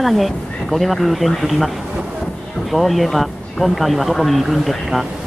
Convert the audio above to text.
わね。これは偶然すぎます。そういえば、今回はどこに行くんですか？